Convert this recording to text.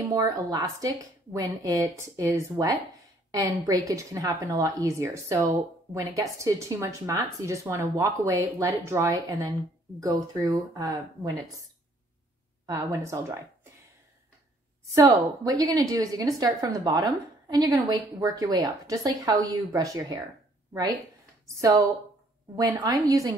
More elastic when it is wet, and breakage can happen a lot easier. So when it gets to too much mats, you just want to walk away, let it dry, and then go through when it's all dry. So what you're going to do is you're going to start from the bottom and you're going to work your way up, just like how you brush your hair, right? So when I'm using